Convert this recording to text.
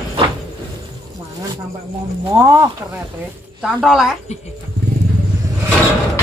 Mangan sampai momoh kernete. Cantol eh.